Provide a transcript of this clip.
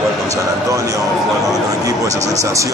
Jugar con San Antonio, jugar con otro equipo, esa sensación.